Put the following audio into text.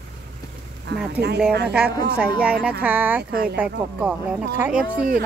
มาถึงแล้วนะคะ คุณสายใยนะคะ เคยไปกกอกแล้วนะคะ FC.